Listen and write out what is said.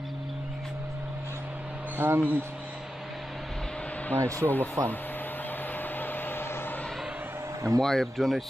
And my solar fan. And why I've done it.